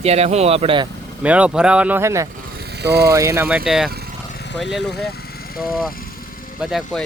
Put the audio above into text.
અત્યારે શું આપણે મેળો ભરાવાનો છે ને, તો એના માટે ખોલેલું છે, તો બધા કોઈ.